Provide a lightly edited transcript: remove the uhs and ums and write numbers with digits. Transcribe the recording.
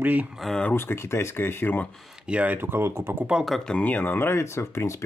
Рублей, русско-китайская фирма. Я эту колодку покупал как-то, мне она нравится. В принципе,